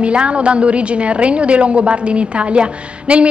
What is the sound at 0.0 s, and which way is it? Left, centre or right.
A woman's voice, right.